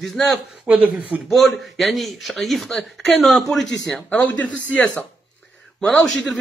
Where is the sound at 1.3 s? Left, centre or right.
Centre.